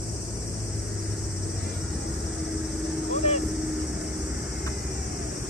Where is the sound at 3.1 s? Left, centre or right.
Left.